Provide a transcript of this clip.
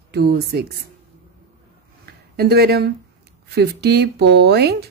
26. എന്ത് വരും? 50.